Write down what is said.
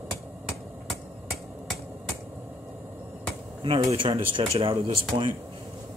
I'm not really trying to stretch it out at this point.